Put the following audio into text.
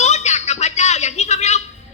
รู้จักกับพระเจ้าอย่างที่ข้าพเจ้า